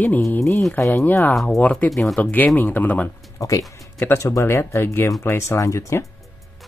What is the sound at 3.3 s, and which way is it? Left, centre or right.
Speech, left.